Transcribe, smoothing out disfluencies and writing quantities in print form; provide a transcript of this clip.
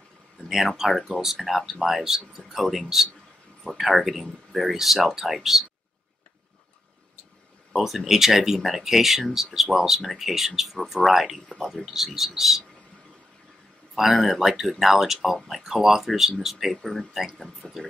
the nanoparticles and optimize the coatings for targeting various cell types, both in HIV medications as well as medications for a variety of other diseases. Finally, I'd like to acknowledge all of my co-authors in this paper and thank them for their